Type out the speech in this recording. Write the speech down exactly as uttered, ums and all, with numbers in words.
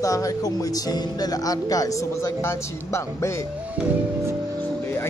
hai không một chín, đây là An Cải, số báo danh ba chín bảng B. Chủ đề anh.